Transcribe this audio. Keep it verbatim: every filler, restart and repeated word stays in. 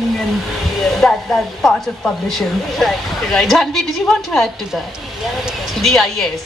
And that, that part of publishing. Right, right. Janvi, did you want to add to that? D I S.